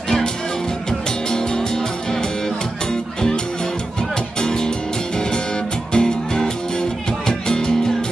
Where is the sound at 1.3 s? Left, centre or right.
Centre.